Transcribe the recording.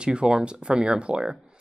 forms from your employer.